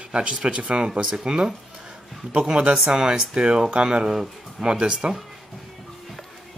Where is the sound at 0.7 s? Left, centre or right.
Right.